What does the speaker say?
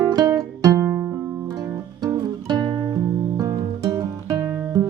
(no speech)